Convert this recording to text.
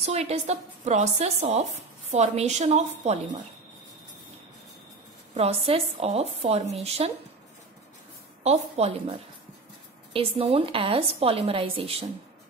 So it is the process of formation of polymer. Process of formation of polymer is known as polymerization.